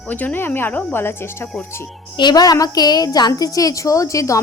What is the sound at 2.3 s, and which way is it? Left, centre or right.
A woman's voice, left.